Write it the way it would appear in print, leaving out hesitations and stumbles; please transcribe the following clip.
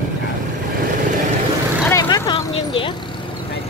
Ở đây mắc không nhiêu vậy?